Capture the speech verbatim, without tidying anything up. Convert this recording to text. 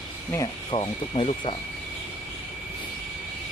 เนี่ยของทุกไม้ลูกสาว